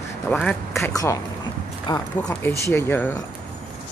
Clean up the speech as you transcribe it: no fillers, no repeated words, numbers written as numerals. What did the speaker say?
แต่ว่าขายของพวกของเอเชียเยอะ